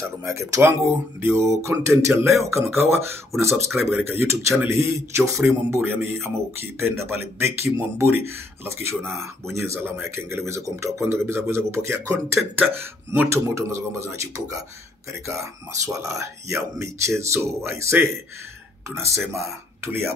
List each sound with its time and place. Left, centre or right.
0.2 s speech: right
9.8 s speech: right
12.5 s speech: right
13.3 s speech: right
15.8 s speech: right